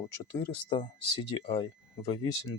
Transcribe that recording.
400 CDI V8.